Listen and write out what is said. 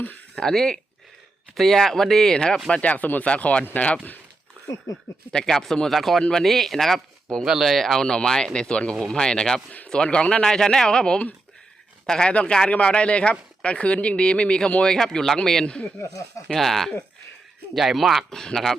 อันนี้ เสียวันดีนะครับ มาจากสมุทรสาครนะครับ จะกลับสมุทรสาครวันนี้นะครับ ผมก็เลยเอาหน่อไม้ในสวนของผมให้นะครับสวนของน้านายชาแนลครับผม ถ้าใครต้องการก็มาเอาได้เลยครับกลางคืนยิ่งดีไม่มีขโมยครับ อยู่หลังเมรุ ใหญ่มากนะครับ